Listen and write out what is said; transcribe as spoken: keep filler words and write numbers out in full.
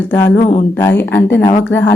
ఫలితాలు ఉంటాయి. అంటే నవగ్రహాల.